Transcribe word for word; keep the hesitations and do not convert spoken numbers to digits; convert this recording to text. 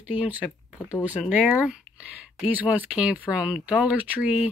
So I put those in there. These ones came from Dollar Tree.